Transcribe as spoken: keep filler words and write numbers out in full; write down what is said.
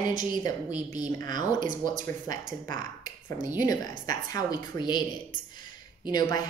Energy that we beam out is what's reflected back from the universe. That's how we create it. You know, by